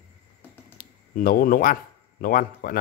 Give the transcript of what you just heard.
Nấu ăn gọi là.